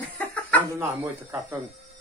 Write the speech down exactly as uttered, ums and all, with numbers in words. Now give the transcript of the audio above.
Ando nas moitas catando.